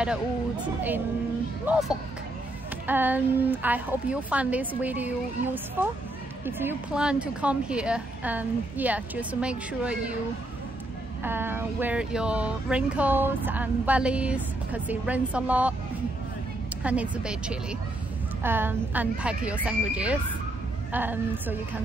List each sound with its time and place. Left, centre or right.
1.7 s speech: centre
11.2 s speech: centre
16.8 s speech: centre